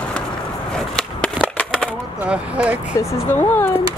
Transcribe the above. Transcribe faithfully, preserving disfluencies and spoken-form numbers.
Oh, what the heck? This is the one.